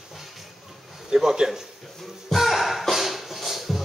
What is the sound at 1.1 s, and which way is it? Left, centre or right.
Speech, centre.